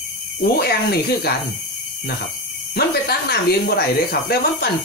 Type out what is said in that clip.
อูแองนี่คือกันนะครับ มันไปตักน้ำเองบ่ได้เด้ครับ แล้วมันปั้น